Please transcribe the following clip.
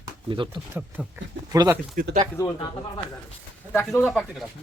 मी जातो. पुढे जाते तिथं टाकीजवळ, टाकीजवळ जा पाक तिकडं.